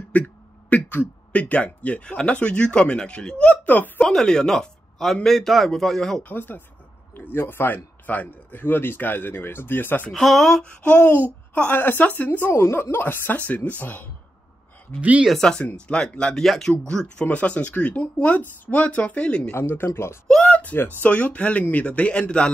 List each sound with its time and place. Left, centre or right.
0.1 s speech: left
3.6 s speech: left
4.0 s speech: centre
6.2 s speech: left
10.1 s speech: centre
10.8 s speech: left
15.0 s speech: right
15.3 s speech: centre
16.4 s speech: centre
19.5 s speech: left
20.4 s a sound: left
21.0 s speech: left